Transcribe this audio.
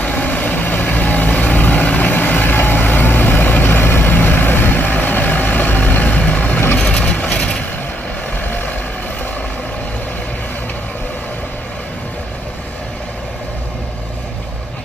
(no speech)